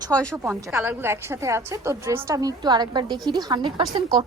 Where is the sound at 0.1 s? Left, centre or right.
Centre.